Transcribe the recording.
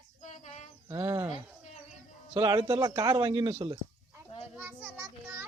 ஆ சொல்லு, அடுத்தெல்லாம் கார் வாங்கின்னு சொல்லு. அடுத்த மாசம்லாம்.